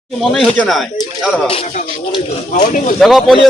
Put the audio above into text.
মনেই হচ্ছে না। দেখো।